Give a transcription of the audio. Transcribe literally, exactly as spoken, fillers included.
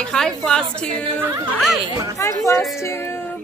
Hi, Flosstube. Hi, Hi, Flosstube.